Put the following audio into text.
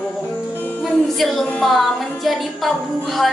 Menjelma menjadi tabuhan.